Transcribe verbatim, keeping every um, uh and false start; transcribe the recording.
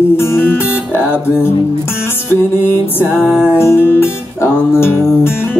I've been spending time on the